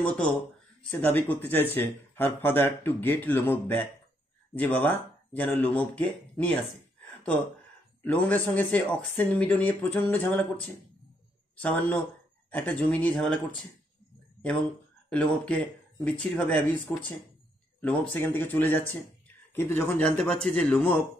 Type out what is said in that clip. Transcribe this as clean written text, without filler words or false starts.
মতো সে দাবি করতে চাইছে her father to get Lomov back, যে বাবা যেন লোমভকে নিয়ে আসে। তো লোমভের সঙ্গে সে অক্সেন মিডো নিয়ে প্রচণ্ড ঝামেলা করছে, সামান্য একটা জমি নিয়ে ঝামেলা করছে এবং লোমভকে বিচ্ছিরিভাবে অ্যাবিউজ করছে। লোমভ সেখান থেকে চলে যাচ্ছে, কিন্তু যখন জানতে পারছে যে লোমভ